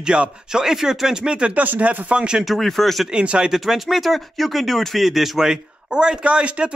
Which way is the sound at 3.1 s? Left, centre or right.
Right.